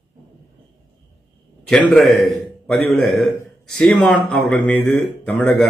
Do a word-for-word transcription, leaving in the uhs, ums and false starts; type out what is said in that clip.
சென்ற பதிவில் சீமான் அவர்கள் மீது தமிழக.